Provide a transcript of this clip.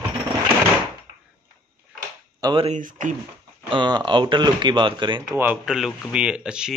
अगर इसकी outer look की बात करें तो आउटर लुक भी अच्छी।